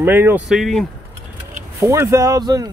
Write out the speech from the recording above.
Manual seating, 4,000.